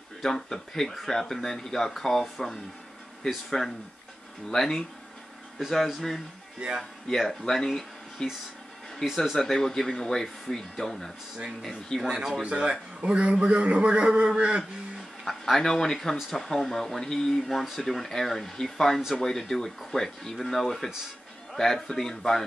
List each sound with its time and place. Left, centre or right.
0.2 s speech: centre
5.9 s speech: centre
7.1 s speech: centre
9.5 s speech: centre
12.0 s speech: centre
12.4 s a man's voice: right
15.2 s speech: centre
17.4 s speech: centre
18.9 s speech: centre